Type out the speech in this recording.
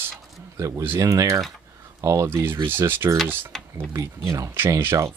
That was in there. All of these resistors will be, you know, changed out.